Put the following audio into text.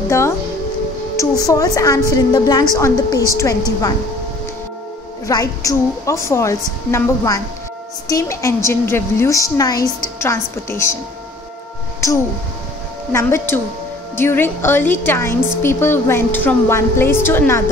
The true, false and fill in the blanks on the page 21. Write true or false. Number 1. Steam engine revolutionized transportation. True. Number 2. During early times, people went from one place to another.